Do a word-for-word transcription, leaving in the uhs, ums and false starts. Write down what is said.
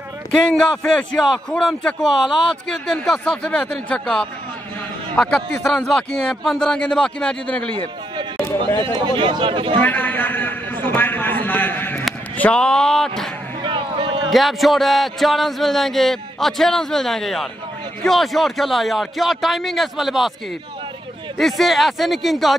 King of Asia Khurram Chakwal आज के दिन का सबसे बेहतरीन छक्का। इकतीस रन बाकी हैं, पंद्रह गेंद बाकी मैच जीतने के लिए। Shot gap shot है, चार रन मिल जाएंगे, अच्छे रन मिल जाएंगे यार। क्या शॉट खेला यार, क्या टाइमिंग है इस बल्लेबाज की, इसे ऐसे नहीं किंग कहा।